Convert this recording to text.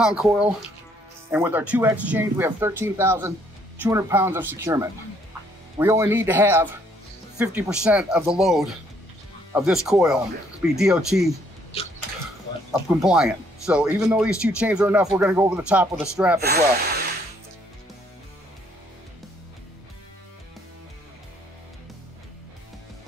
Pound coil, and with our 2X chains, we have 13,200 pounds of securement. We only need to have 50% of the load of this coil be DOT compliant. So even though these two chains are enough, we're going to go over the top with a strap as well.